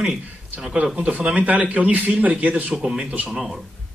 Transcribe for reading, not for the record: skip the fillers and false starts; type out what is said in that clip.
C'è una cosa appunto fondamentale, che ogni film richiede il suo commento sonoro.